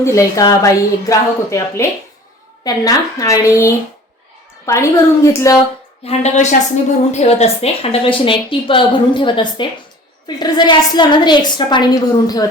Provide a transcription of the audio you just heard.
दिलं एका बाई, एक ग्राहक होते आपले, त्यांना. आणि पाणी भरून घेतलं. हांडा कळशी असं मी भरून ठेवत असते. हांडा कळशी नाही, एक टीप भरून ठेवत असते. फिल्टर जरी असलं ना तरी एक्स्ट्रा पाणी मी भरून ठेवत.